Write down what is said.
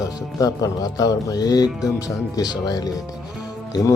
છતાં પણ વાતાવરણમાં એકદમ શાંતિ છવાયેલી હતી. ધીમું.